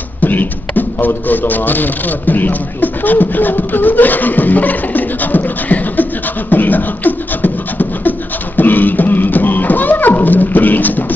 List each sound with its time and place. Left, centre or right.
0.2 s a man's voice: left
6.5 s beatboxing: left